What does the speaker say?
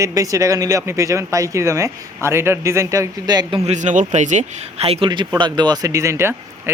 Set by set টাকা নিলে আপনি পেয়ে যাবেন পাইকারি দামে। আর এটার ডিজাইনটা কিন্তু একদম রিজনেবল প্রাইসে, high quality product দেওয়া আছে ডিজাইনটা।